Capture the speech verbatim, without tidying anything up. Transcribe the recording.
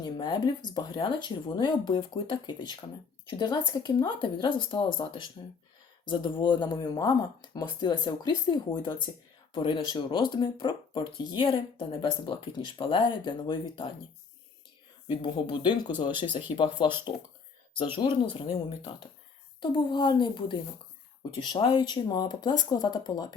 Меблів з багряно-червоною оббивкою та китичками. Чудернацька кімната відразу стала затишною. Задоволена мумі-мама вмостилася у кріслі гойдалці, поринувши у роздуми про портьєри та небесно-блакитні шпалери для нової вітальні. Від мого будинку залишився хіба флашток, зажурено зронив мумі-тато. То був гарний будинок. Утішаючи, мама поплескала тата по лапі.